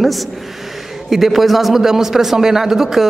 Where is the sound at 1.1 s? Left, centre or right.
Centre.